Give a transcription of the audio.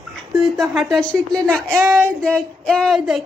তুই তো হাঁটা শিখলি না। এই দেখ, এই দেখ।